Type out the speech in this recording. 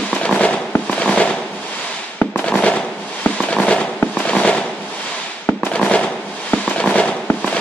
(no speech)